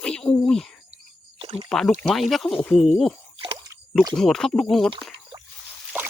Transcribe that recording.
อุ้ย ปลาดุกมาอีกแล้วครับโอ้โห ดุกโหดครับดุกโหด